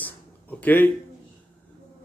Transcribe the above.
Ok?